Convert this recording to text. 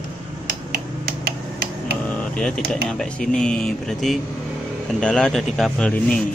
Oh, dia tidak nyampe sini, berarti kendala ada di kabel ini.